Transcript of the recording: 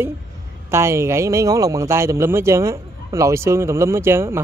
Tay gãy mấy ngón lòng bàn tay tùm lum hết trơn á, lòi xương tùm lum hết trơn á mà.